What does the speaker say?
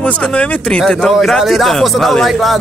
Música no M30, então gratidão. Valeu, dá força, dá o like lá.